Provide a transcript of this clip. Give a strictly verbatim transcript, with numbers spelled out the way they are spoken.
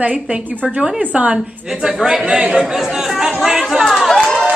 Say thank you for joining us on It's a Great Day for Business Atlanta!